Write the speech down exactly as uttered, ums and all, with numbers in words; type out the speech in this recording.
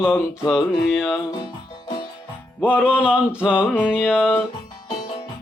Antalya, var ol Antalya.